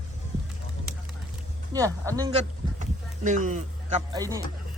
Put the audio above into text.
เนี่ย อันนึงก็หนึ่งกับไอ้นี่